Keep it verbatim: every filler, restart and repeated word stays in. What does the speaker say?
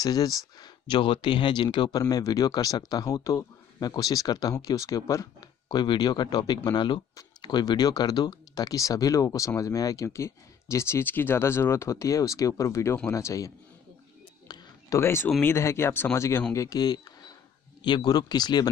Messages जो होती हैं जिनके ऊपर मैं वीडियो कर सकता हूं, तो मैं कोशिश करता हूं कि उसके ऊपर कोई वीडियो का टॉपिक बना लूँ, कोई वीडियो कर दूँ, ताकि सभी लोगों को समझ में आए, क्योंकि जिस चीज़ की ज़्यादा ज़रूरत होती है उसके ऊपर वीडियो होना चाहिए। तो गाइस उम्मीद है कि आप समझ गए होंगे कि ये ग्रुप किस लिए।